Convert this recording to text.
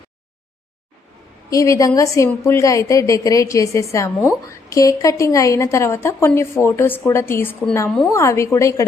ఈ విధంగా సింపుల్గా అయితే డెకరేట్ చేసేసాము. కేక్ కటింగ్ అయిన తర్వాత కొన్ని ఫొటోస్ కూడా తీసుకున్నాము. అవి కూడా ఇక్కడ.